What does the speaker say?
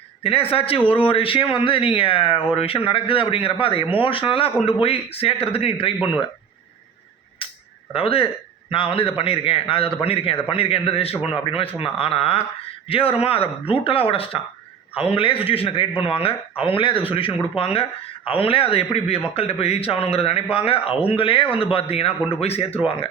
தினேஷ் சாட்சி ஒரு ஒரு விஷயம் வந்து நீங்கள் ஒரு விஷயம் நடக்குது அப்படிங்கிறப்ப அதை எமோஷ்னலாக கொண்டு போய் சேர்க்கறதுக்கு நீ ட்ரை பண்ணுவ. அதாவது நான் வந்து இதை பண்ணியிருக்கேன், நான் அதை பண்ணியிருக்கேன், அதை பண்ணியிருக்கேன் ரெஜிஸ்டர் பண்ணுவேன் அப்படின்னு மாதிரி சொன்னான். ஆனால் விஜயவர்மா அதை ப்ரூட்டலாக உடச்சிட்டான். அவங்களே சுச்சுவேஷனை க்ரியேட் பண்ணுவாங்க, அவங்களே அதுக்கு சொல்யூஷன் கொடுப்பாங்க, அவங்களே அதை எப்படி மக்கள்கிட்ட போய் ரீச் ஆகணுங்கிறத நினைப்பாங்க, அவங்களே வந்து பார்த்தீங்கன்னா கொண்டு போய் சேர்த்துருவாங்க.